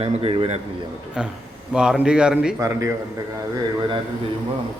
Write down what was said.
നമുക്ക് 70,000-ന് ചെയ്യാൻ പറ്റും. Warranty guarantee? Warranty അത് 70,000-ന് ചെയ്യുമ്പോൾ നമുക്ക്.